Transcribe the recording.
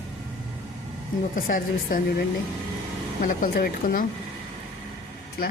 ఇంకొకసారి చూపిస్తాను చూడండి. మళ్ళీ కొలత పెట్టుకుందాం. ఇట్లా.